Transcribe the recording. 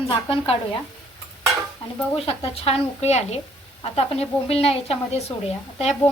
झाकण काढूया आणि बघू शकता छान उकळी आली. आता आपण हे बोंबील ना याच्यामध्ये सोडूया. आता या.